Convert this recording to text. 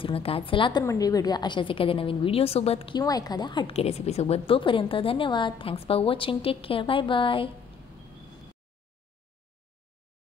नका. चला तर मंडळी, भेटूया अशाच एखाद्या नवीन व्हिडिओसोबत किंवा एखाद्या हटके रेसिपीसोबत. तोपर्यंत धन्यवाद. Thanks for watching. Take care. Bye bye.